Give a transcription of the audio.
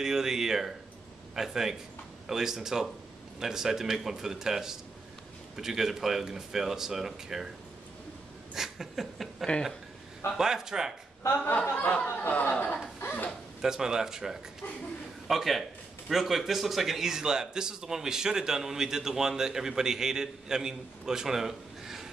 Video of the year, I think. At least until I decide to make one for the test. But you guys are probably all going to fail it, so I don't care. Laugh track! That's my laugh track. Okay, real quick, this looks like an easy lab. This is the one we should have done when we did the one that everybody hated. I mean, which one?